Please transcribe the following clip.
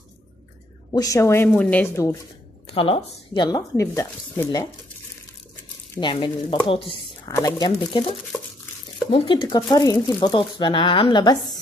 والشوام والناس دول. خلاص يلا نبدأ بسم الله. نعمل البطاطس على الجنب كده. ممكن تكتري انتي البطاطس، أنا عامله بس.